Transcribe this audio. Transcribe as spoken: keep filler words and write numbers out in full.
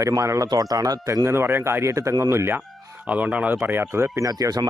വരുമാനമുള്ള തോട്ടാണ്. തെങ്ങെന്ന് പറയാൻ കാര്യമായിട്ട് തെങ്ങൊന്നുമില്ല, അതുകൊണ്ടാണ് അത് പറയാത്തത്. പിന്നെ അത്യാവശ്യം.